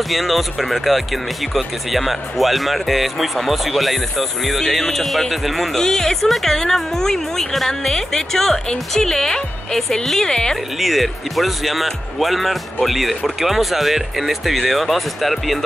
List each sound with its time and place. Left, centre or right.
0.1 s speech: centre
5.8 s speech: centre
10.3 s speech: centre
10.8 s speech: centre